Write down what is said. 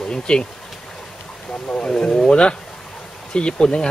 วยจริงๆ โอ้โหนะ ที่ญี่ปุ่นยัง